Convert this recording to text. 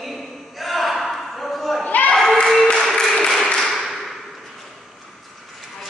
No plug. Yeah!